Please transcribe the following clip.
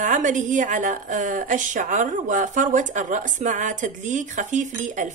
عمله على الشعر وفروة الرأس مع تدليك خفيف.